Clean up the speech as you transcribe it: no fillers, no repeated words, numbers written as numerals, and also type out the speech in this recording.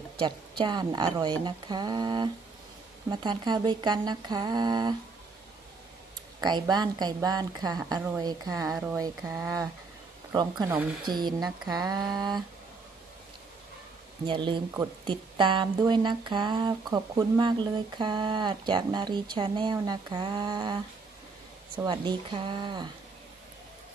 จัดจ้านอร่อยนะคะ มาทานข้าวด้วยกันนะคะ ไก่บ้านไก่บ้านค่ะ อร่อยค่ะ อร่อยค่ะ พร้อมขนมจีนนะคะ อย่าลืมกดติดตามด้วยนะคะ ขอบคุณมากเลยค่ะ จากนารีชาแนลนะคะ สวัสดีค่ะ